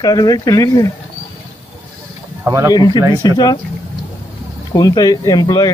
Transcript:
कारवाई केलेली नाही. आम्हाला कुठलाही NTPCचा कोणताही एम्प्लॉय.